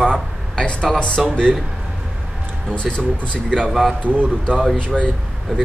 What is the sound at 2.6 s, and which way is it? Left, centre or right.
Speech, centre.